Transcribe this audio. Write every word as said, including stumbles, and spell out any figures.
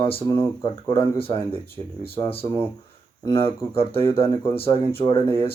విశ్వాసమును కట్టుకోవడానికి సాయం తెచ్చేయండి. విశ్వాసము నాకు కర్తయు దాన్ని కొనసాగించేవాడైన యేసు.